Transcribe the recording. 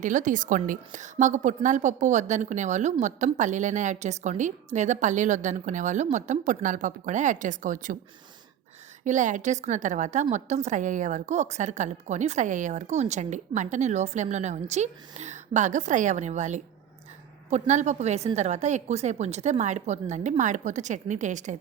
తీసుకోండి. మాకు పుట్నాల పప్పు వద్దనుకునే వాళ్ళు మొత్తం పల్లీలైనా యాడ్ చేసుకోండి, లేదా పల్లీలు వద్దనుకునే వాళ్ళు మొత్తం పుట్నాల పప్పు కూడా యాడ్ చేసుకోవచ్చు. ఇలా యాడ్ చేసుకున్న తర్వాత మొత్తం ఫ్రై అయ్యే వరకు ఒకసారి కలుపుకొని ఫ్రై అయ్యే వరకు ఉంచండి. మంటని లో ఫ్లేమ్లోనే ఉంచి బాగా ఫ్రై అవ్వనివ్వాలి. పుట్నాల పప్పు వేసిన తర్వాత ఎక్కువసేపు ఉంచితే మాడిపోతుందండి. మాడిపోతే చట్నీ టేస్ట్ అయితే